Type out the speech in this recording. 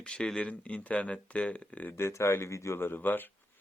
Şeylerin internette detaylı videoları var.